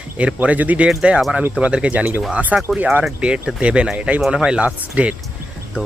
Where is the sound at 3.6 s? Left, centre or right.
Right.